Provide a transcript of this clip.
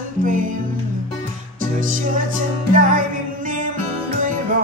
เปลี่ยน เธอเชื่อฉันได้นิ่มๆด้วยร